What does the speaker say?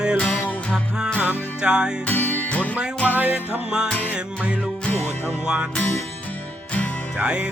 ลองหักห้ามใจ ทนไม่ไหวทำไมไม่รู้ทั้งวัน ใจ